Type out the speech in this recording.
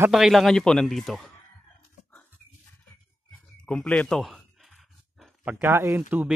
Lahat na kailangan nyo po nandito. Kumpleto. Pagkain, tubig.